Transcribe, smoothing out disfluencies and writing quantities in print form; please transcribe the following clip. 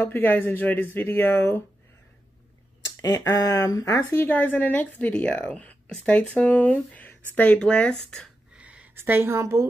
Hope you guys enjoyed this video. And I'll see you guys in the next video. Stay tuned. Stay blessed. Stay humble.